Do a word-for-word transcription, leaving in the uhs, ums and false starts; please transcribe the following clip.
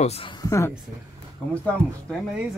Sí, sí. ¿Cómo estamos? Usted me dice.